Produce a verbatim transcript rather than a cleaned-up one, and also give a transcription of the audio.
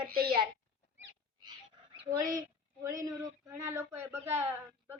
તૈયાર. હોળી હોળીનું રૂપ ઘણા લોકોએ બગા.